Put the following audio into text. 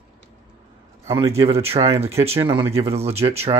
I'm going to give it a try in the kitchen. I'm going to give it a legit try.